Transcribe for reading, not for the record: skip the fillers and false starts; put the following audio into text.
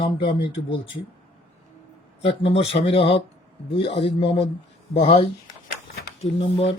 নামটা আমি একটু বলছি। 1 নম্বর সামিরা হক, 2 আজিজ মোহাম্মদ বাহাই, 3 নম্বর।